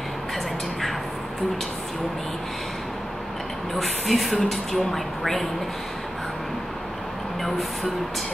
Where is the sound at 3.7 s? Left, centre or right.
Centre.